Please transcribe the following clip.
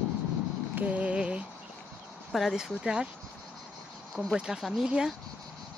Que para disfrutar con vuestra familia.